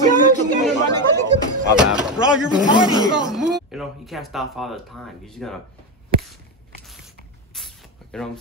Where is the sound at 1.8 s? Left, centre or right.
Centre.